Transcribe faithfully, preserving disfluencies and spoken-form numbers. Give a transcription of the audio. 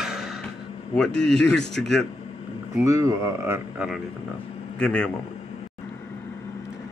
What do you use to get glue? Uh, I, I don't even know. Give me a moment.